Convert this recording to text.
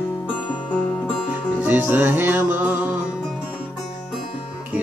This is the hammer.